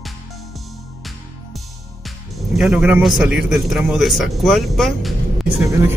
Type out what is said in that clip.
Ya logramos salir del tramo de Zacualpa y se ve el